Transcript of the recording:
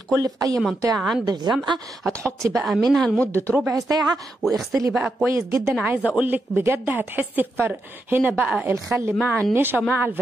الكل في اي منطقة عندك غامقه هتحطي بقى منها لمدة ربع ساعة واغسلي بقى كويس جدا. عايزه اقولك بجد هتحسي بفرق. هنا بقى الخل مع النشا مع.